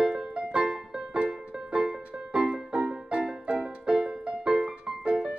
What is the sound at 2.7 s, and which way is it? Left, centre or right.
Music, right.